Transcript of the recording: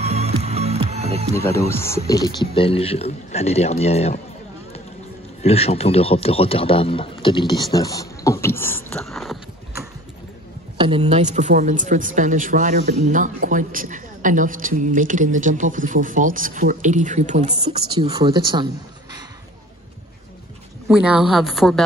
Avec Nevados et l'équipe belge l'année dernière, le champion d'Europe de Rotterdam 2019 en piste. And a nice performance for the Spanish rider, but not quite enough to make it in the jump off with the four faults for 83.62 for the time. We now have four.